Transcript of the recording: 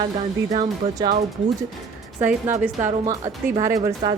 ગાંધીધામ, ભચાઉ, ભુજ સહિતના વિસ્તારોમાં અતિભારે વરસાદ.